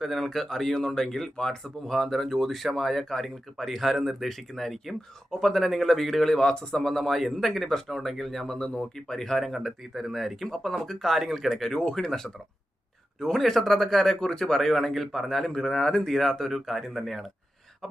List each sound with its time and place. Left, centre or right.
0.0 s speech: centre
1.9 s speech: centre
6.3 s speech: centre
8.5 s speech: left
9.0 s speech: centre